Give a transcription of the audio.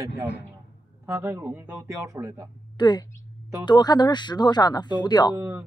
太漂亮了，它这个龙都雕出来的。对，我看都是石头上的浮雕。